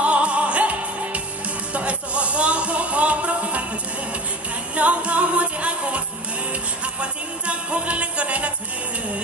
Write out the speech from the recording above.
เฮ้ ตัวไอ้โสดท้องโคพร้อมรับแฟนกับเธอแต่น้องเขาหัวใจไอ้คงเสมอหากว่าจริงจังคงเล่นก็ได้นะเธอ